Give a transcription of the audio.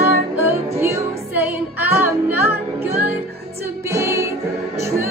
Of you saying I'm not good to be true.